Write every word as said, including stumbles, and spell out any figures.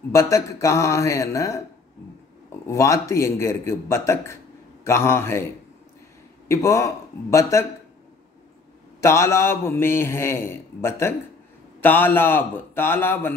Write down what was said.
பத்தக் கஹா ஹேன்னா வாத்து எங்கே இருக்குது? பத்தக் கஹா ஹே. இப்போ பத்தக் தாலாப் மே ஹே. பத்தக் தாலாப், தாலாப்.